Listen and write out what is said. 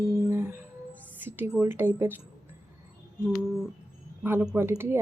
City gold টাইপের, ভালো কোয়ালিটির।